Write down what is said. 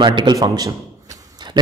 Mathematical function.